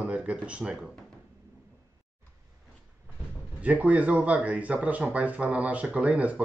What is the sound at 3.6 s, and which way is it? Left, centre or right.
Speech, right.